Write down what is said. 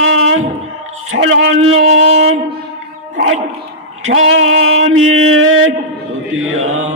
Saranang gacchami. Dutiyampi.